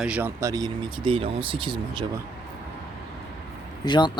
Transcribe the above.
Jantlar 22 değil, 18 mi acaba? Jantlar.